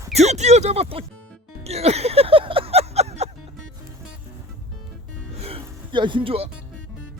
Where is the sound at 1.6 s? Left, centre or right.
Right.